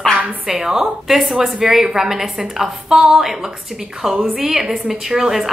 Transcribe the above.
On sale. This was very reminiscent of fall. It looks to be cozy. This material is